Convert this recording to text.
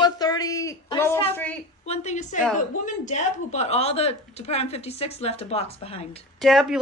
430 Lowell Street. One thing to say, the woman Deb who bought all the Department 56 left a box behind. Deb, you